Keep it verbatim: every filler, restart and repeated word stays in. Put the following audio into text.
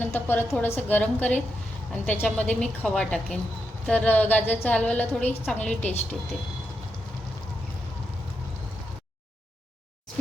नंतर परत थोडंसं गरम करेन आणि त्याच्यामध्ये मी खवा टाकेन, तर गाजरच्या हलव्याला थोडी चांगली टेस्ट येते.